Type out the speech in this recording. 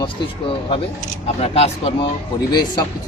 মস্তিষ্ক হবে, আপনার কাজকর্ম, পরিবেশ সব কিছু।